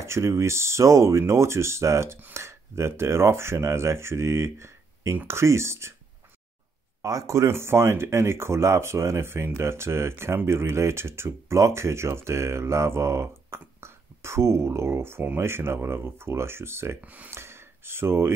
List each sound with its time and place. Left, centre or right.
0.0 s speech: right
7.0 s speech: right
17.0 s speech: centre
17.3 s a sound: right